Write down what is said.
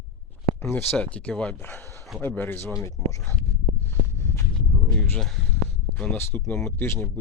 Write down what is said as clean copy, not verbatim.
Не все, тільки Viber. Viber і дзвонить можна. Ну і вже на наступному тижні.